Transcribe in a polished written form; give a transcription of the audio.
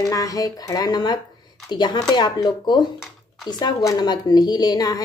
है खड़ा नमक। तो यहाँ पे आप लोग को पिसा हुआ नमक नहीं लेना है।